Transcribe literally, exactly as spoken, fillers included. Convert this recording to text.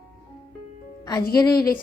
আজকের এই।